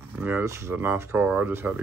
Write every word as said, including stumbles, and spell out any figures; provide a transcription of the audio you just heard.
Yeah, this is a nice car. I just had to